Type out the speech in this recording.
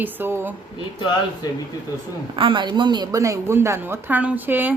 સો એ તો હાલશે, બીજું તો શું. આ મારી મમ્મીએ બનાવ્યું ગુંદાનું અથાણું છે.